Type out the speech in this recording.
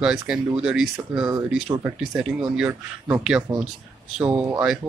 Guys can do the restore factory setting on your Nokia phones. So I hope.